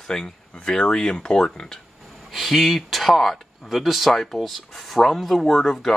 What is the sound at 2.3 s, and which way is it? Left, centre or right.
Speech, centre.